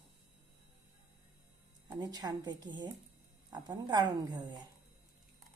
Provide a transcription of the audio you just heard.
आणि छानपैकी हे आपण गाळून घेऊया.